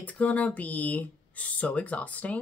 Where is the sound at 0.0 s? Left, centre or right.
Left.